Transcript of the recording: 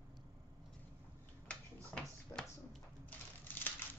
Jason Spezza.